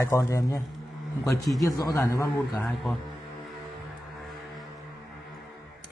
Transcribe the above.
Hai con cho em nhé. Em quay chi tiết rõ ràng cho bác luôn cả hai con.